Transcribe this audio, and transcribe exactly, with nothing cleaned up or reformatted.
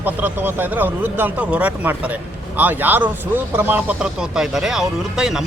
ಪತ್ರ ತಗೋತಾ ಇದ್ದಾರೆ, ಅವ್ರ ವಿರುದ್ಧ ಅಂತ ಹೋರಾಟ ಮಾಡ್ತಾರೆ. ಆ ಯಾರು ಸುಳ್ಳು ಪ್ರಮಾಣ ಪತ್ರ ತಗೋತಾ ಇದ್ದಾರೆ, ಅವ್ರ ವಿರುದ್ಧ ನಮ್ಮ.